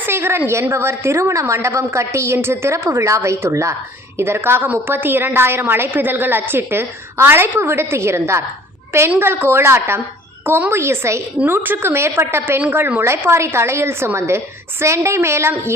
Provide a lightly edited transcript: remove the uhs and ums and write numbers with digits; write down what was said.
சேகரன் என்பவர் திருமண மண்டபம் கட்டி இன்று திறப்பு விழா வைத்துள்ளார். இதற்காக 32,000 அழைப்பிதழ்கள் அச்சிட்டு அழைப்பு விடுத்து இருந்தார். பெண்கள் கோலாட்டம், கொம்பு இசை, 100க்கு மேற்பட்ட பெண்கள் முளைப்பாரி தலையில் சுமந்து செண்டை மேளம்.